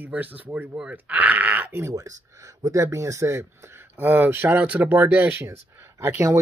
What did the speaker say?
Versus 40 bars. Anyways, with that being said, shout out to the Bardashians. I can't wait.